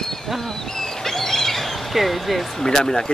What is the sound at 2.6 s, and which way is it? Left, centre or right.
Speech, left.